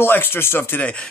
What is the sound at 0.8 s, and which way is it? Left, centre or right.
Speech, left.